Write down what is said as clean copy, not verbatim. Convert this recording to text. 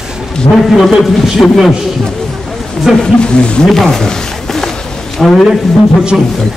2 kilometry przyjemności. Zakwitnie niebawem. Ale jaki był początek?